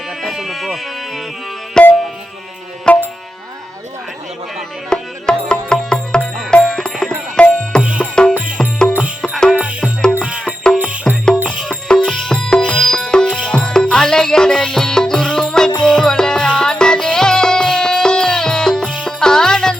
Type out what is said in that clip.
கரெக்டாக சொல்லு போ. அலைகடலில் துருமை போல ஆனதே. ஆனந்த.